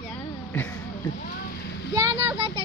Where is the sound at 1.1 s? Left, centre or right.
Left.